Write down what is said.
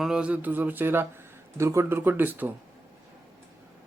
तुझा चेहरा दुर्कट दुर्कट दिसतो.